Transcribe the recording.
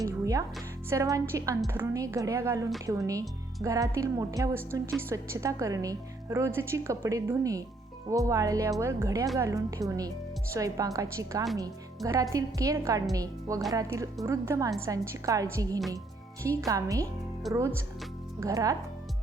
लिहूया. सर्वांची अंथरुणे घड्या घालून ठेवणे, घरातील मोठ्या वस्तूंची स्वच्छता करणे, रोजची कपडे धुणे व वाळल्यावर घड्या घालून ठेवणे, स्वयंपाकाची कामे, घरातील केर काढणे व घरातील वृद्ध माणसांची काळजी घेणे ही कामे रोज घरात.